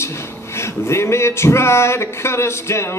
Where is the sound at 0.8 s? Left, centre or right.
Left.